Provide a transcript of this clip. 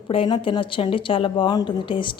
ఎప్పుడైనా తినొచ్చండి, చాలా బాగుంటుంది టేస్ట్.